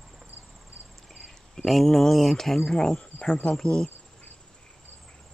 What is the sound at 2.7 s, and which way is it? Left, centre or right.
Insect, centre.